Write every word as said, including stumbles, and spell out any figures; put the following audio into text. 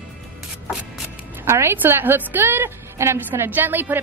All right, so that hoof's good, and I'm just gonna gently put it